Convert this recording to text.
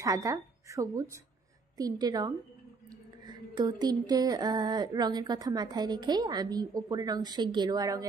সাদা, সবুজ, তিনটে রং। তো তিনটে রঙের কথা মাথায় রেখেই আমি ওপরের অংশে গেরুয়া রঙের।